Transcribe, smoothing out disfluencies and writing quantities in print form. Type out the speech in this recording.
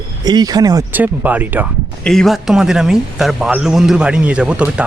এইখানে হচ্ছে বাড়িটা। এইবার তোমাদের আমি তার বাল্যবন্ধুর বাড়ি নিয়ে যাব, তবে।